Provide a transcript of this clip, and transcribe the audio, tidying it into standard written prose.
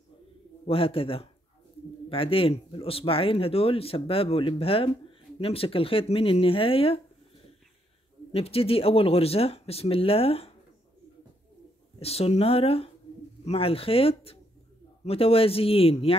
وهكذا. بعدين بالأصبعين هدول سبابة والإبهام نمسك الخيط من النهاية، نبتدي أول غرزة. بسم الله. الصنارة مع الخيط متوازيين.